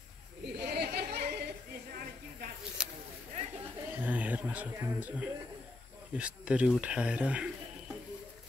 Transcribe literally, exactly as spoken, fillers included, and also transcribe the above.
यहाँ हेर्न सक्नुहुन्छ, यसरी उठाएर।